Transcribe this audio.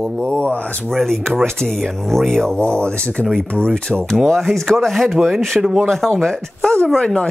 Oh, it's really gritty and real. Oh, this is going to be brutal. Well, he's got a head wound, should have worn a helmet. That's a very nice